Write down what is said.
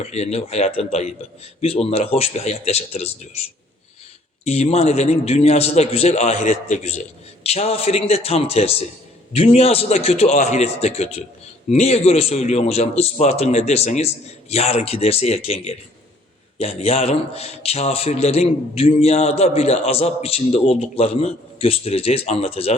Hayaten tayyibe. Biz onlara hoş bir hayat yaşatırız diyor. İman edenin dünyası da güzel, ahireti de güzel. Kafirin de tam tersi. Dünyası da kötü, ahireti de kötü. Niye göre söylüyorum hocam? İspatın ne derseniz yarınki derse erken gelin. Yani yarın kafirlerin dünyada bile azap içinde olduklarını göstereceğiz, anlatacağız.